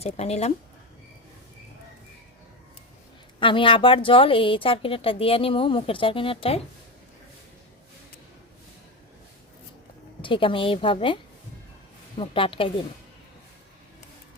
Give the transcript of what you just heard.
চেপে নিলাম। আমি আবার জল এই চার কিনারটা দিয়ে নিমু, মুখের চার কিনারটায়। ঠিক আমি এইভাবে মুখটা আটকাই দিব।